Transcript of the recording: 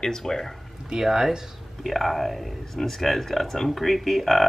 Is where? The eyes. The eyes. And this guy's got some creepy eyes.